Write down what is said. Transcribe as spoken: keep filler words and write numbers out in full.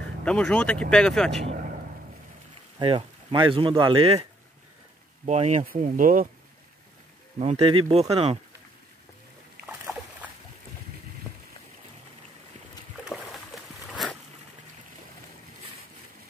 Tamo junto, é que pega, fiotinho. Aí, ó, mais uma do Alê. Boinha afundou. Não teve boca, não.